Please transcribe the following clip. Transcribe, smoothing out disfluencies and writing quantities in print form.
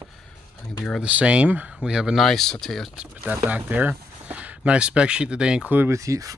I think they are the same. We have a nice, I'll tell you, let's put that back there. Nice spec sheet that they include with you.